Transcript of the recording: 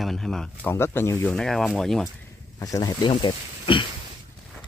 Mình hơi mờ, còn rất là nhiều vườn nó ra bông rồi nhưng mà thật sự là Hiệp đi không kịp.